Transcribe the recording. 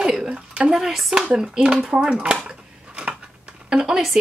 And then I saw them in Primark. And honestly,